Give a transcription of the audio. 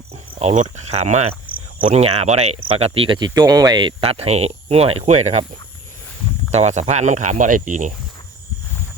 เอารถขามมาขนหญ้าบ่ได้ปกติก็สิจงไว้ตัดให้งัวให้ควายนะครับ แต่ว่าสะพานมันขามบ่ได้ปีนี้